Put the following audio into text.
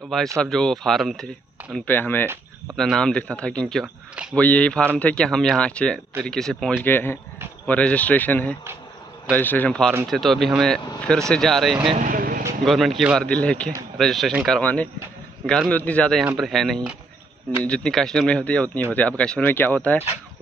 तो भाई साहब जो फार्म थे उन पे हमें अपना नाम लिखना था, क्योंकि वो यही फार्म थे कि हम यहाँ अच्छे तरीके से पहुँच गए हैं, वो रजिस्ट्रेशन है, रजिस्ट्रेशन फार्म थे। तो अभी हमें फिर से जा रहे हैं गवर्नमेंट की वर्दी लेके रजिस्ट्रेशन करवाने। गर्मी उतनी ज़्यादा यहाँ पर है नहीं, जितनी कश्मीर में होती है उतनी होती है। अब कश्मीर में क्या होता है।